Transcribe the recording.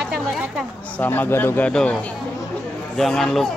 Sama gado-gado. Jangan lupa.